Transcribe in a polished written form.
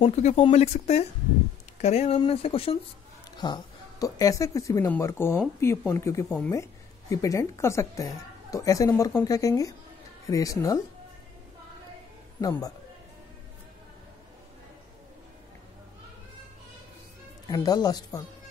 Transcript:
Q के form में लिख सकते हैं। करें हमने ऐसे क्वेश्चंस? हाँ, तो ऐसे किसी भी नंबर को हम p upon q के फॉर्म में रिप्रेजेंट कर सकते हैं। तो ऐसे नंबर को हम क्या कहेंगे? Rational number. And the last one.